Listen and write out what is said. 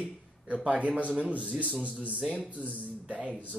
Eu paguei mais ou menos isso, uns 210.